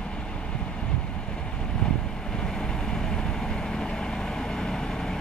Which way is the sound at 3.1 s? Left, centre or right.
Centre.